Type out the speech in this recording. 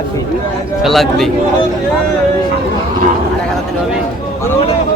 ফেলাকবি।